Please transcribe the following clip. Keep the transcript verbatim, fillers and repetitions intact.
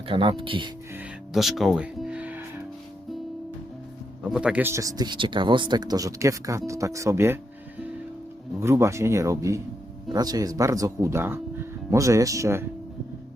Kanapki do szkoły. No bo tak jeszcze z tych ciekawostek to rzodkiewka to tak sobie gruba się nie robi. Raczej jest bardzo chuda. Może jeszcze.